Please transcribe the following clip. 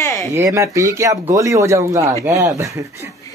ये मैं पी के अब गोली हो जाऊंगा गायब।